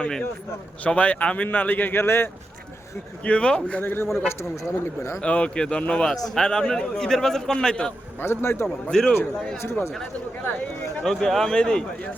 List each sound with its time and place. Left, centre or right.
0.0 s a man's voice: centre; by 2.3 s left
3.2 s a man's voice: centre
3.8 s a man's voice: left
5.2 s a man's voice: centre
8.2 s a man's voice: left
8.6 s a man's voice: centre
11.0 s a man's voice: centre